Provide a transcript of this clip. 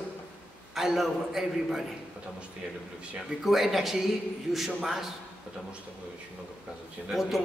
I love everybody. Потому что я люблю всех. Because energy you so much. Потому что вы очень много показываете энергии.